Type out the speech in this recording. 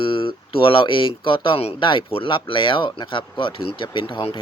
ตัวเราเองก็ต้องได้ผลลัพธ์แล้วนะครับ ก็ถึงจะเป็นทองแท้